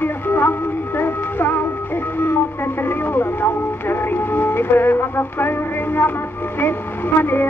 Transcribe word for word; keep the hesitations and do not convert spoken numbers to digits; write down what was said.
Van de kou is wat te trillen als de riet. Ik vraag aan de keuring aan het zit, wanneer.